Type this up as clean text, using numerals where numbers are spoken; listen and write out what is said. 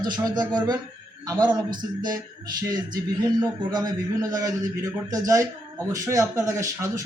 সহযোগিতা করবেন। আমার অনুপস্থিতিতে সে যে বিভিন্ন প্রোগ্রামে বিভিন্ন জায়গায় যদি ভিডিও করতে যায়, অবশ্যই আপনারা তাকে সাহায্য।